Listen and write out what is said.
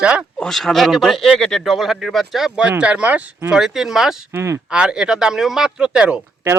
অসাধারণ তো। একেবারে এ গেটের ডবল হাড্ডির বাচ্চা, বয়স 4 মাস, সরি 3 মাস। আর এটার দাম নেব মাত্র 13। 13।